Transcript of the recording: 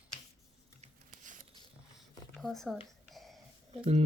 버섯.